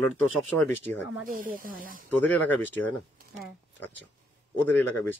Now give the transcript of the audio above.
তো সবসময় বৃষ্টি হয়। আমাদের এরিয়াতে হয় না। তোদের এলাকায় বৃষ্টি হয় না? হ্যাঁ। আচ্ছা, ওদের এলাকায় বৃষ্টি।